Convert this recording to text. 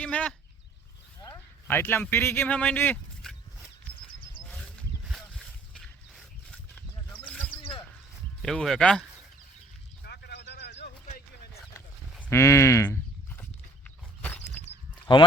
કેમ હે? આ એટલામાં પીરી કેમ હે માંડવી? એવું હે કા? હમ.